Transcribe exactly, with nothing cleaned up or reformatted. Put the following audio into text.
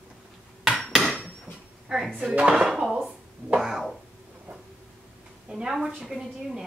All right, so we Wow. punched the holes. Wow. And now what you're gonna do